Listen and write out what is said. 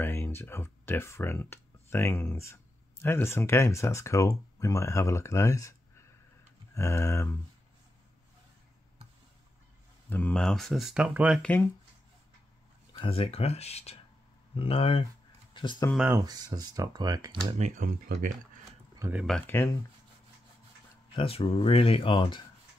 Range of different things. Oh, there's some games, that's cool. We might have a look at those. The mouse has stopped working. Has it crashed? No, just the mouse has stopped working. Let me unplug it, plug it back in. That's really odd.